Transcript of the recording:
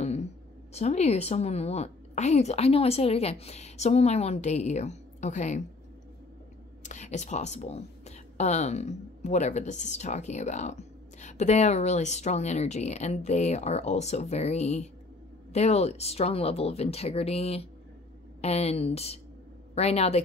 Somebody or someone want, I know I said it again. Someone might want to date you. Okay. It's possible. Whatever this is talking about. But they have a really strong energy, and they are also they have a strong level of integrity. And right now they